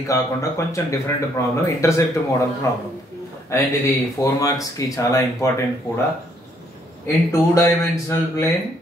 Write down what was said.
కాకుండా కొంచెం different problem, intercept model problem. And ఇది 4 మార్క్స్కి చాలా ఇంపార్టెంట్ కూడా. In two dimensional plane.